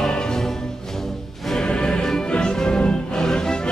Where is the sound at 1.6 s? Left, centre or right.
Left.